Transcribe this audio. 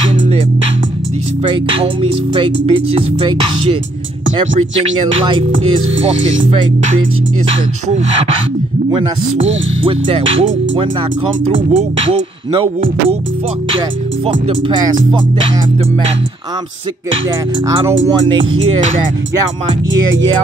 lip. These fake homies, fake bitches, fake shit. Everything in life is fucking fake, bitch. It's the truth. When I swoop with that whoop, when I come through whoop whoop, no whoop whoop, fuck that. Fuck the past, fuck the aftermath. I'm sick of that. I don't wanna hear that. Get out my ear, yeah.